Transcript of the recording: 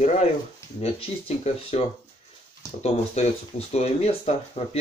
Убираю, у меня чистенько все. Потом остается пустое место.